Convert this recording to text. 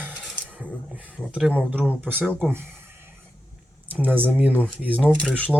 Отримав другу посилку на заміну і знов прийшло.